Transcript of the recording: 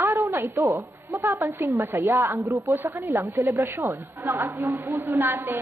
Araw na ito, mapapansing masaya ang grupo sa kanilang selebrasyon. As long as yung puso natin.